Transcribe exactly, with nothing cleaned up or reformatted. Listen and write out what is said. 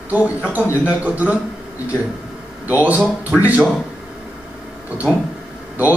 또 조금 옛날 것들은 이렇게 넣어서 돌리죠. 보통. 넣어.